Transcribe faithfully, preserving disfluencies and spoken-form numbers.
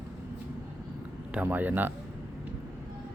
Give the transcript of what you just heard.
Damayana.